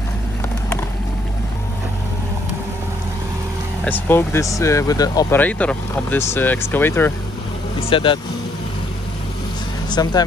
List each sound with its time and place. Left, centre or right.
3.8 s speech: centre
9.8 s speech: centre